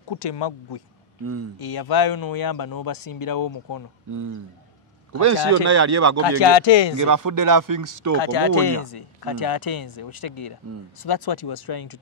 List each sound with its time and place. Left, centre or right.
0.1 s speech: left
1.2 s speech: right
1.6 s speech: left
5.2 s speech: right
6.4 s speech: left
7.0 s speech: right
8.2 s speech: left